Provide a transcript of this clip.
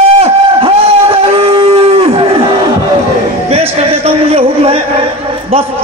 पेश कर देता हूँ, मुझे हुक्म है बस।